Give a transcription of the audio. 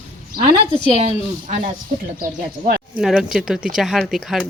आणाच शेण, आणाच कुठलं तर घ्यायचं गोळा. नरक चतुर्थीच्या हार्दिक हार्दिक.